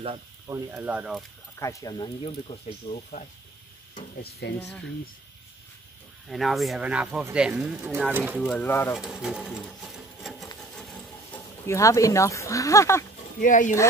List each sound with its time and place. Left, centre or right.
0.0 s speech: centre
0.7 s speech: centre
1.6 s speech: centre
4.2 s speech: left
6.2 s speech: centre
11.3 s speech: centre
13.4 s speech: left